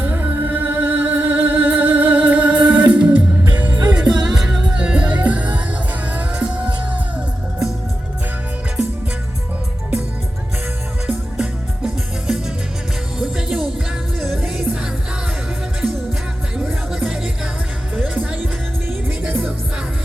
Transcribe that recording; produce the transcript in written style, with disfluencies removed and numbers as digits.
เอามาแล้วเว้ย คุณจะอยู่กลางหรืออีสานใต้ไม่ว่าจะอยู่ภาคไหนเราก็ใจด้วยกันเมืองไทยเมืองนี้มีแต่สุขสันต์